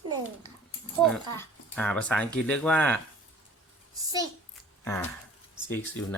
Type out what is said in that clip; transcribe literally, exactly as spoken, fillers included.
หนึ่งค่ะหกค่ะ อ่า ภาษาอังกฤษเรียกว่า Six. อ่า six อยู่ไหน